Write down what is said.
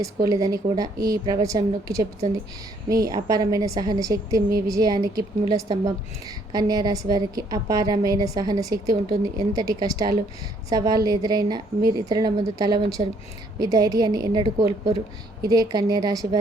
చేసుకోలేదని కూడా ఈ ప్రవచనం నొక్కి చెబుతుంది. మీ అపారమైన సహన శక్తి మీ విజయానికి మూలస్తంభం. కన్యారాశి వారికి అపారమైన సహన శక్తి ఉంటుంది. ఎంతటి కష్టాలు, సవాళ్ళు ఎదురైనా మీరు ఇతరుల ముందు తల వంచరు. మీ ధైర్యాన్ని ఎన్నడూ కోల్పోరు. ఇదే కన్యారాశి వారి.